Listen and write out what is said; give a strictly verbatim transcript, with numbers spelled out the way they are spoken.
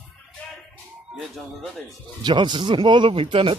Niye canlıda değil? Cansızım oğlum, internet.